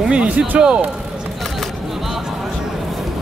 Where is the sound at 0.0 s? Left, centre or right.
Right.